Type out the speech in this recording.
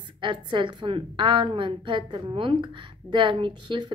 Erzählt von armen Peter Munk, der mit Hilfe